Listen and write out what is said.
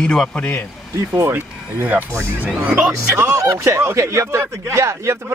Do I put in? D4. You got 4 D's in. Oh, shit. Oh, okay, you have to, yeah, you have to put